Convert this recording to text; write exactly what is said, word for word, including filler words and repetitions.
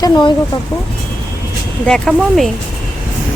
এটা নয় গো কাকু, দেখাবো আমি।